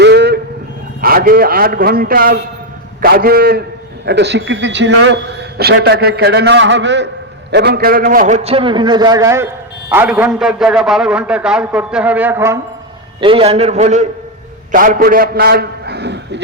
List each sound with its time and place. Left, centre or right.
0.0 s a sound: right
1.0 s a man's voice: right; by 12.5 s centre
13.1 s a man's voice: right